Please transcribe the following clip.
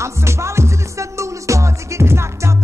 I'm symbolic to the sun, moon, and stars, and getting knocked out.